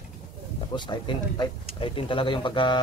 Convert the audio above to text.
Tapos tighten talaga yung pagka.